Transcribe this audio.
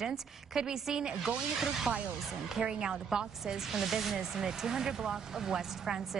Could be seen going through files and carrying out boxes from the business in the 200 block of West Francis.